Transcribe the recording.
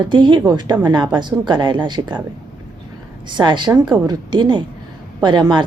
कोणतीही गोष्ट मनापासून करायला शिकावे. साशंक वृत्तीने परमार्थ.